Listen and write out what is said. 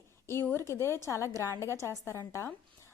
ఈ ఊరికి ఇదే చాలా గ్రాండ్గా చేస్తారంట.